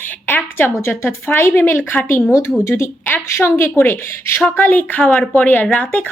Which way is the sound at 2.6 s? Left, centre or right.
Left.